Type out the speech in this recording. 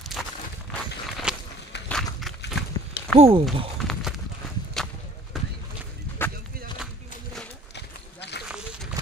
हो.